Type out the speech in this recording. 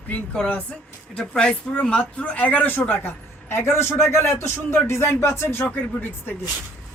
Print করা আছে। এটা প্রাইস পড়বে মাত্র 1100 টাকা। 1100 টাকা এত সুন্দর ডিজাইন পাচ্ছেন শখের বুটিক্স থেকে।